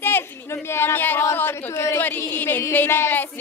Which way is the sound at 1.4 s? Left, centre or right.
Left.